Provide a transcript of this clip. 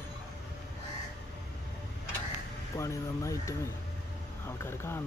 പണി തന്ന ഐറ്റമേ ആൾക്കാർ കാണണം.